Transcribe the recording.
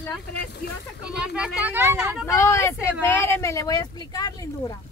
La preciosa, como que no le digo nada, no, es que espéreme, le voy a explicar, lindura.